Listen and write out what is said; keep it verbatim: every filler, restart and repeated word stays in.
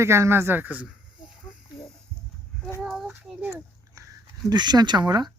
Gelmezler kızım. Korkmuyorum. Ben alıp geliyorum. Düşeceksin çamura.